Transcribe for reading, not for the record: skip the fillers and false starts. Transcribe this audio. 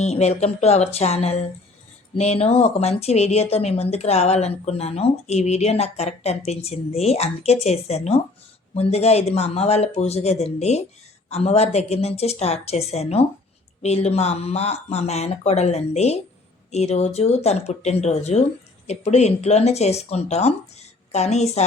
Welcome to our channel. నేను ఒక మంచి వీడియోతో మీ ముందుకు రావాలనుకున్నాను. ఈ వీడియో నాకు కరెక్ట్ అనిపించింది, అందుకే చేశాను. ముందుగా ఇది మా అమ్మ వాళ్ళ పూజ గదండి. అమ్మవారి దగ్గర నుంచే స్టార్ట్ చేశాను. వీళ్ళు మా అమ్మ, మా మేనకోడళ్ళండి. ఈరోజు తన పుట్టినరోజు. ఎప్పుడు ఇంట్లోనే చేసుకుంటాం, కానీ ఈసారి.